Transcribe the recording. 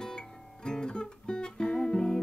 (no speech)